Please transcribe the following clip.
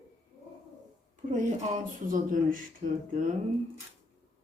Burayı ansuza dönüştürdüm.